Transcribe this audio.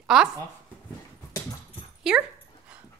Off? Off. Here?